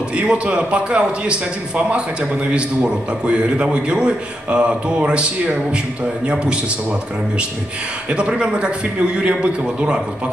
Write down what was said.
И вот пока вот есть один Фома хотя бы на весь двор, вот такой рядовой герой, то Россия, в общем-то, не опустится в ад кромешный. Это примерно как в фильме у Юрия Быкова «Дурак». Вот пока